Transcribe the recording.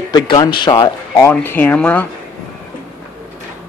The gunshot on camera.